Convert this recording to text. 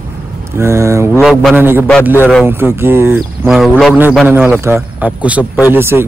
Vlog बनाने के बाद ले रहा हूँ, क्योंकि मैं व्लॉग नहीं बनाने वाला था। आपको सब पहले से।